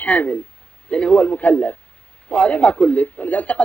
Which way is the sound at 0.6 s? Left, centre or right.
Left.